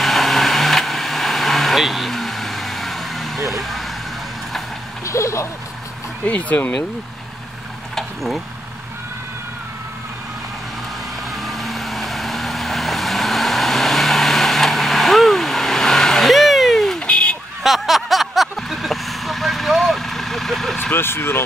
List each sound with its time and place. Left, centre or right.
0.0 s vehicle: centre
5.0 s speech: left
6.2 s speech: left
7.9 s a sound: centre
11.4 s vehicle: centre
17.0 s car alarm: left
17.6 s vehicle: centre
20.9 s speech: left